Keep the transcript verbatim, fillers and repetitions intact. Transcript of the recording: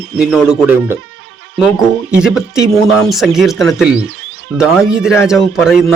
നിന്നോട് കൂടെയുണ്ട്. നോക്കൂ, ഇരുപത്തിമൂന്നാം സങ്കീർത്തനത്തിൽ ദാവീദ് രാജാവ് പറയുന്ന.